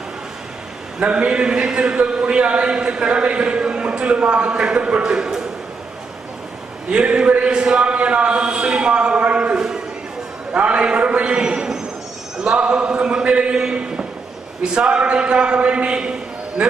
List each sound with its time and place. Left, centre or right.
0.9 s a man's voice: right
6.9 s a man's voice: centre
12.5 s a sound: right
14.6 s a man's voice: centre